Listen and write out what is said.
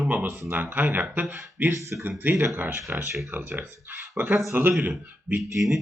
Durmamasından kaynaklı bir sıkıntıyla karşı karşıya kalacaksın. Fakat salı günü bittiğini